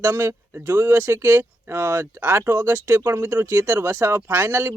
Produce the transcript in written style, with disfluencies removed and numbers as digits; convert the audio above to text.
તમે જોયું હશે કે 8 ઓગસ્ટે પણ મિત્રો ચૈતર વસાવા ફાઇનલી.